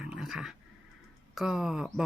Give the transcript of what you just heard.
นะคะ ก็บอก